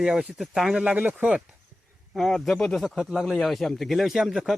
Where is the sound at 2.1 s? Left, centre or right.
Centre.